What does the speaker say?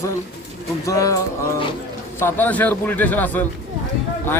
असेल, तुमचं सातारा शहर पोलीस स्टेशन असेल.